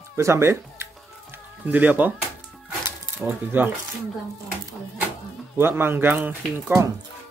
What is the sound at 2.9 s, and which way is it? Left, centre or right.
Coin, right.